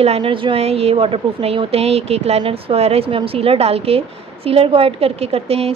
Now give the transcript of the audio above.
Liners जो हैं ये वाटरप्रूफ नहीं होते हैं। ये केक लाइनर्स वगैरह इसमें हम सीलर डाल के सीलर को ऐड करके करते हैं।